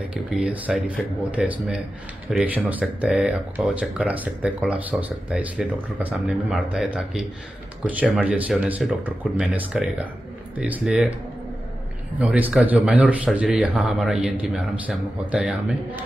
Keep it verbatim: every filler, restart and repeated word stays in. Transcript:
क्योंकि ये side effect बहुत है, इसमें रिएक्शन हो सकता है, आपको चक्कर आ सकता है, कोलैप्स हो सकता है, इसलिए डॉक्टर का सामने में मारता है ताकि कुछ इमरजेंसी होने से डॉक्टर खुद मैनेज करेगा। तो इसलिए और इसका जो माइनर सर्जरी यहाँ हमारा E N T में आराम से हम लोग होता है यहाँ में।